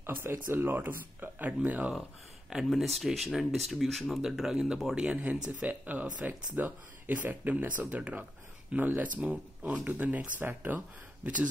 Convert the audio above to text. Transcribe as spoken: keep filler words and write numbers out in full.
Affects a lot of admi- uh, administration and distribution of the drug in the body, and hence effe- uh, affects the effectiveness of the drug. Now let's move on to the next factor, which is